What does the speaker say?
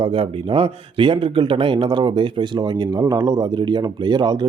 அப்படின்னா ரியான் ரிக்கல்டனை என்ன தடவை பேஸ் ப்ரைஸில் வாங்கியிருந்தாலும் நல்ல ஒரு அதிரடியான பிளேயர். ஆல்ரெடி.